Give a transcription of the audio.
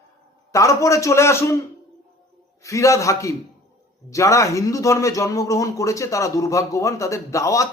তারপরে চলে আসুন ফিরহাদ হাকিম। যারা হিন্দু ধর্মে জন্মগ্রহণ করেছে তারা দুর্ভাগ্যবান, তাদের দাওয়াত।